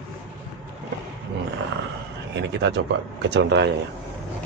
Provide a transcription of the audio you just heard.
Nah, ini kita coba ke jalan raya ya.